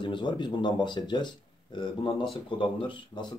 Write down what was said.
Var. Biz bundan bahsedeceğiz. Bundan nasıl kod alınır, nasıl